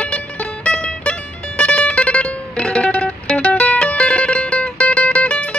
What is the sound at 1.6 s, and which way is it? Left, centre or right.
Music, left.